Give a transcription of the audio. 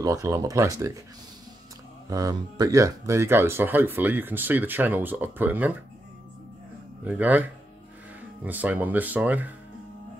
Like a lump of plastic. But yeah, there you go. So hopefully you can see the channels that I've put in them. There you go. And the same on this side.